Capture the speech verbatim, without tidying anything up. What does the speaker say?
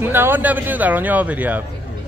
No, I'd never do that on your video.